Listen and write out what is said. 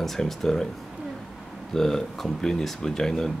Hamster, right? Yeah. The complaint is vaginal.